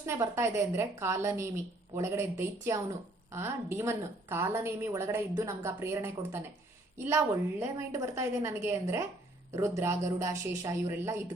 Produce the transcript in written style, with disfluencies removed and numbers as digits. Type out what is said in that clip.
ಬರ್ತಾ ಇದೆ ಅಂದರೆ ಕಾಲನೇಮಿ ಒಳಗಡೆ ದೈತ್ಯ ಅವನು, ಡೀಮನ್ ಕಾಲನೇಮಿ ಒಳಗಡೆ ಇದ್ದು ನಮ್ಗೆ ಆ ಪ್ರೇರಣೆ ಕೊಡ್ತಾನೆ. ಇಲ್ಲ ಒಳ್ಳೆ ಮೈಂಡ್ ಬರ್ತಾ ಇದೆ ನನಗೆ ಅಂದರೆ ರುದ್ರ, ಗರುಡ, ಶೇಷ ಇವರೆಲ್ಲ ಇದ್ದು.